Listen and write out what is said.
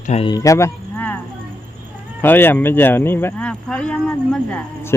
થાય કા બા? હા. ફળિયા મજા આવે નહીં બા? હા, ફળિયામાં જ મજા આવે.